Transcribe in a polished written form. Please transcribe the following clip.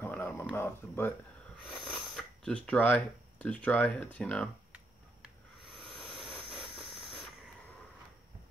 Coming out of my mouth, but just dry hits, you know.